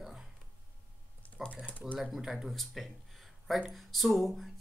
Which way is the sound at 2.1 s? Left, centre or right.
Centre.